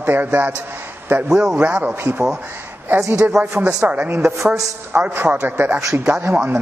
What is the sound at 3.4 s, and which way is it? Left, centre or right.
Speech, right.